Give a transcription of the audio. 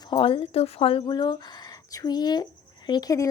ফল, তো ফলগুলো ছুঁয়ে রেখে দিলাম।